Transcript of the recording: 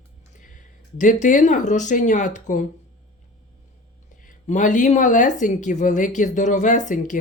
Дитина грошенятко. Малі малесенькі, великі здоровесенькі.